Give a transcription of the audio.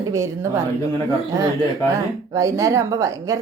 വരുന്നു പറഞ്ഞു. ഇതിങ്ങനെ കറുത്ത് പോയില്ലേ കാല്? വൈകുന്നേരം ആകുമ്പോ ഭയങ്കര.